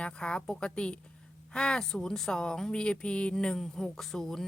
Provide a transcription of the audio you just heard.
นะคะ ปกติ 502 VIP 160